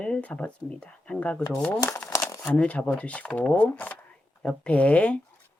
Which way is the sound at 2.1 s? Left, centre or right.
Left.